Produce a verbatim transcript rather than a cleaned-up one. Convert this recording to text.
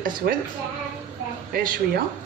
أسود غير شوية.